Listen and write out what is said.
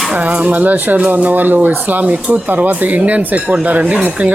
మలేషియాలో ఉన్న వాళ్ళు ఇస్లామిక్, తర్వాత ఇండియన్స్ ఎక్కువ ఉంటారండి. ముఖ్యంగా.